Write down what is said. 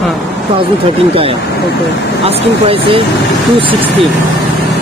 2013 का है। Okay. Asking price है 260।